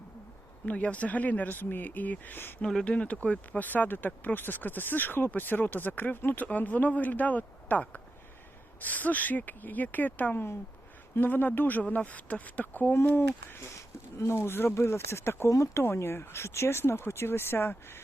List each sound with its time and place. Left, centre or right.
0.6 s speech: left
2.6 s speech: centre; by 15.8 s left
15.8 s speech: left